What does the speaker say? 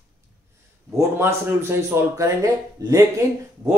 BODMAS rule से ही solve करेंगे, लेकिन।